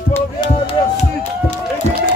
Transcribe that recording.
Bien, merci.